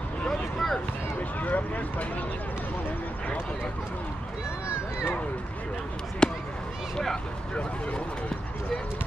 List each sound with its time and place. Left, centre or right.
0.3 s vehicle: centre
1.4 s speech: left
6.2 s speech: left